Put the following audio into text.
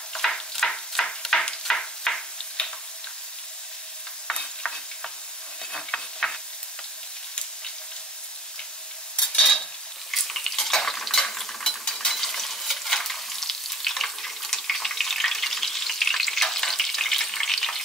(no speech)